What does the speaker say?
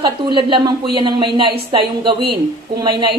Katulad lamang po yan ng may nais tayong gawin. Kung may nais